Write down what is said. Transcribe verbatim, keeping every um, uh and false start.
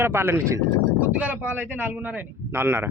పాలు ఇచ్చింది? పొద్దుగాల పాలు అయితే నాలుగున్నర అయినాయి. నాలుగున్నర.